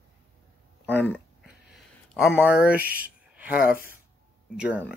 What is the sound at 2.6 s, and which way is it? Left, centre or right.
Speech, centre.